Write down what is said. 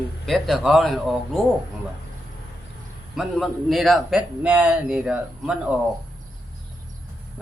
เป็ดเจ้าของนี่ออกลูกมันว่า มันนี่ละเป็ดแม่นี่ละมันออก